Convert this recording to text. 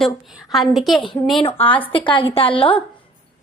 అందుకే నేను ఆస్తి కాగితాల్లో.